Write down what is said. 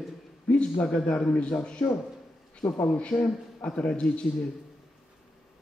Быть благодарными за все, что получаем от родителей.